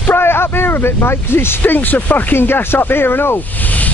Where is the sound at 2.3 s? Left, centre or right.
Left.